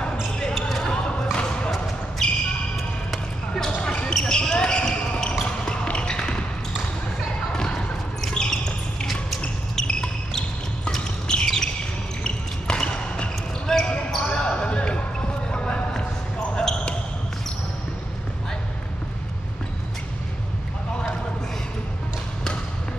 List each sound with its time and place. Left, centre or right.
0.0 s basketball bounce: centre
0.6 s basketball bounce: centre
0.9 s thump: centre
2.2 s basketball bounce: centre
3.7 s basketball bounce: left
5.4 s a sound: centre
8.2 s a sound: centre
9.0 s basketball bounce: centre
9.8 s a sound: centre
11.4 s basketball bounce: centre